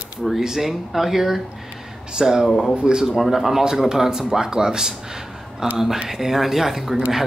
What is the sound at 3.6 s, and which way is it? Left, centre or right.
Speech, centre.